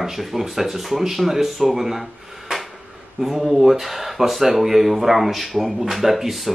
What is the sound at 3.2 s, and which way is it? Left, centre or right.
Speech, centre.